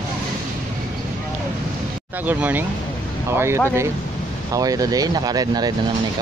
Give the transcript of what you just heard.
Good morning. How are you today? How are you today? Naka-red na red na naman ikaw.